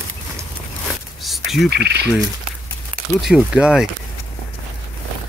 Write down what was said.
Stupid quail. Look your guy.